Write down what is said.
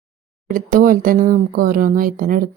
എടുത്ത പോലെ തന്നെ നമുക്ക് ഓരോന്നായി തന്നെ എടുത്ത്.